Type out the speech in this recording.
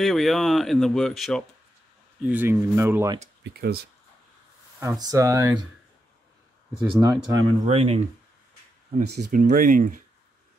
Here we are in the workshop using no light because outside it is nighttime and raining, and it has been raining.